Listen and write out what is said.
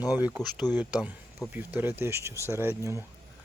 Нові коштують там по 1500 в середньому.